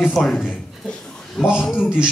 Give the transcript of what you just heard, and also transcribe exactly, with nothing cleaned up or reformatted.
Die Folge. Mochten die